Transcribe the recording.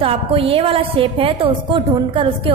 तो आपको ये वाला शेप है तो उसको ढूंढकर उसके